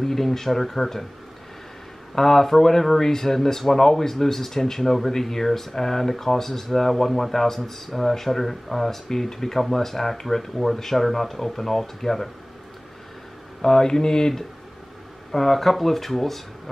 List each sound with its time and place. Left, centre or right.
0.0 s speech: centre
2.1 s speech: centre
13.6 s speech: centre
15.3 s speech: centre